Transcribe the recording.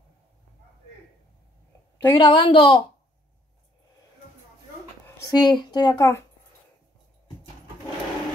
Estoy grabando. Sí, estoy acá.